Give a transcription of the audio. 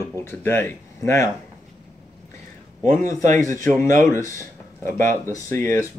Today. Now, one of the things that you'll notice about the CS.